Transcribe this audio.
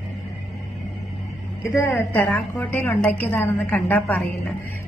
ഇത് ടെറാക്കോട്ടയിൽ ഉണ്ടാക്കിയതാണെന്ന് കണ്ടാ പറയില്ല.